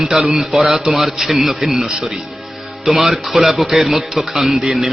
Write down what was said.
Pantaloon পরা তোমার ছিন্ন ভিন্ন শরীর, তোমার খোলা বুকের মধ্যখান দিয়ে নেমে।